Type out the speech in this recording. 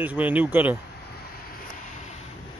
Is with a new gutter.